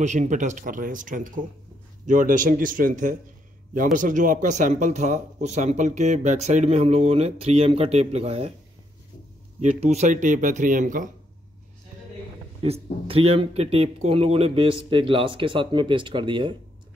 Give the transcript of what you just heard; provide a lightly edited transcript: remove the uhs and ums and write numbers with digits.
Machine पे test कर रहे हैं स्ट्रेंथ को, जो एडेशन की स्ट्रेंथ है। यहाँ पर सर जो आपका सैंपल था उस सैंपल के बैक साइड में हम लोगों ने 3M का टेप लगाया है। ये to side tape है 3M का। इस 3M के टेप को हम लोगों ने बेस पे ग्लास के साथ में पेस्ट कर दिया है।